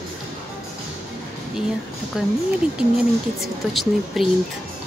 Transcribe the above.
И такой миленький-миленький цветочный принт.